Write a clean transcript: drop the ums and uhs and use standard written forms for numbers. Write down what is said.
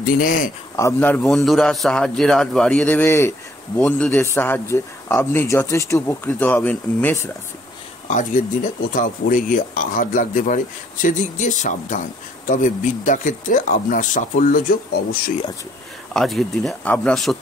দিনে আপনার বন্ধুরা সাহায্যের হাত বাড়িয়ে দেবে। বন্ধুদের সাহায্যে আপনি যথেষ্ট উপকৃত হবেন। মেষ রাশি, আজকের দিনে কোথাও পড়ে গিয়ে আঘাত লাগতে পারে, সেদিক দিয়ে সাবধান। তবে বিদ্যাক্ষেত্রে আপনার সাফল্য যোগ অবশ্যই আছে। আজকের দিনে আপনার।